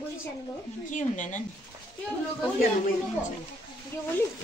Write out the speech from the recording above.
के हुँदैन नि।